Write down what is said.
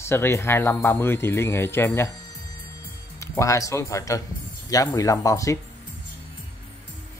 Series 2530 thì liên hệ cho em nha. Qua hai số điện thoại trên, giá 15 bao ship.